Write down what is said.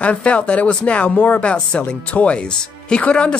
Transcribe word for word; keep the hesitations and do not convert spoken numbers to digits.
and felt that it was now more about selling toys. He could understand.